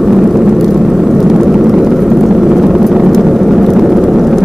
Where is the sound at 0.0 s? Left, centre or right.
Centre.